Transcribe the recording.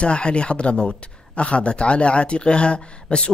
ساحل حضرموت أخذت على عاتقها.